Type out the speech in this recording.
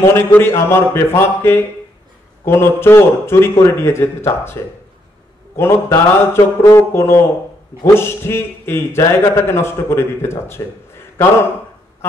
মনে করি আমার বেফাককে কোনো চোর চুরি করে নিয়ে যেতে চাচ্ছে, কোনো দালাল চক্র, কোনো গোষ্ঠী এই জায়গাটাকে নষ্ট করে দিতে চাচ্ছে। কারণ